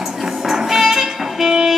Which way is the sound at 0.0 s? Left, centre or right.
Centre.